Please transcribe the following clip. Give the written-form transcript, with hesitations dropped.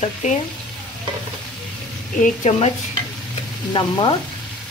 सकते हैं। 1 चम्मच नमक।